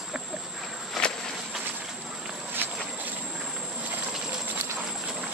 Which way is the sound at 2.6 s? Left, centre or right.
Right.